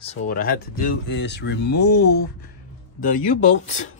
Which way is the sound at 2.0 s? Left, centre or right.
Left.